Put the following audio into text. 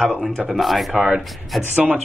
Have it linked up in the iCard. Had so much